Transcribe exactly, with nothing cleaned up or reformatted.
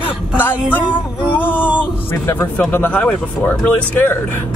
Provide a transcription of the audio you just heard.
By the rules. We've never filmed on the highway before. I'm really scared.